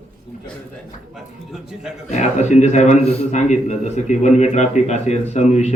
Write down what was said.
तुमच्याकडेच आहे ना, पार्किंग झोनची जागा. नाही, आता शिंदे साहेबांनी जसं सांगितलं, जसं की one way traffic असेल, समविषय.